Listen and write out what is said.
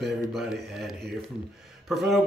Everybody, Ed here from Perfetto.